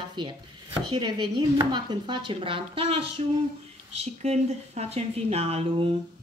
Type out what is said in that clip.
Fiert. Și revenim numai când facem rantașul și când facem finalul.